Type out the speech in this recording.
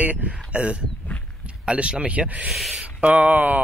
Also, alles schlammig hier. Oh.